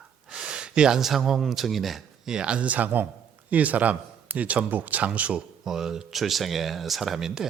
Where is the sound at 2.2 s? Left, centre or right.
Centre; by 5.4 s right.